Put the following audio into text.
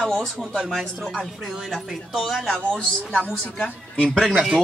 Voz junto al maestro Alfredo de la Fe. Toda la voz, la música. Impregna tu